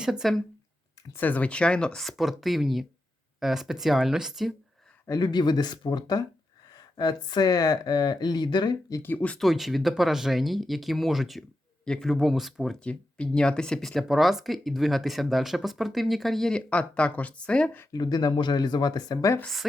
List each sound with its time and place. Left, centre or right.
0.0 s speech: centre
1.1 s speech: left; by 4.5 s centre
5.2 s speech: left
9.0 s speech: left
9.4 s speech: centre
12.8 s speech: centre
17.9 s speech: left